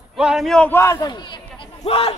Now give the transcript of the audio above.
Guardami, oh, guardami! Guarda!